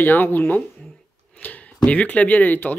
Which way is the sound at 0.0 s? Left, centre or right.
Left.